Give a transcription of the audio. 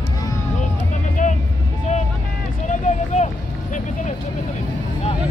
Masuk, masuk, masuk lagi, masuk.